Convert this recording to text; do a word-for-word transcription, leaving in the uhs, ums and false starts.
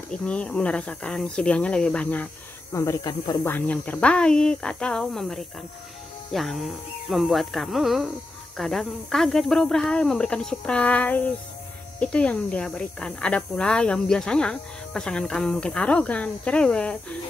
Ini Bunda rasakan si dianya lebih banyak memberikan perubahan yang terbaik atau memberikan yang membuat kamu kadang kaget, bro, bray, memberikan surprise. Itu yang dia berikan. Ada pula yang biasanya pasangan kamu mungkin arogan, cerewet.